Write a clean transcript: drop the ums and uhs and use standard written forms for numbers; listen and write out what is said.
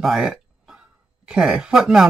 Buy it. Okay, foot mount.